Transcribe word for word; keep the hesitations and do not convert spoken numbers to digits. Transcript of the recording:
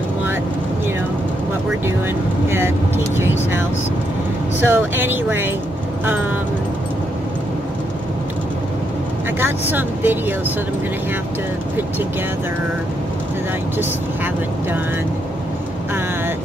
What, you know, what we're doing at T J's house. So anyway, um, I got some videos that I'm gonna have to put together that I just haven't done. Uh,